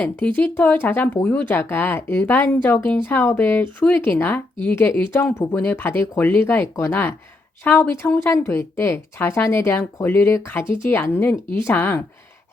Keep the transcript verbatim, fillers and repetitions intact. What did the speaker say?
디지털 자산 보유자가 일반적인 사업의 수익이나 이익의 일정 부분을 받을 권리가 있거나 사업이 청산될 때 자산에 대한 권리를 가지지 않는 이상.